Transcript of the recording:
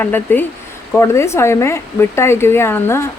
കണ്ടെത്തി കോടതി സ്വയമേ വിട്ടയക്കുകയാണെന്ന്.